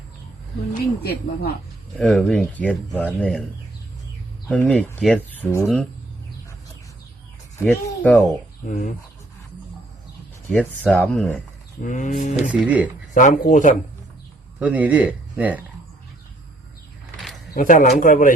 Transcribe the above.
มันวิ่ง 7 บ่พ่อ เออ วิ่ง 7 บาดนี่มันมี 70 79 73 นี่ จังซี่ดิ สามคู่ซั่น ตัวนี้ดิ เนี่ย มันซั่นหลังค่อยบ่ได้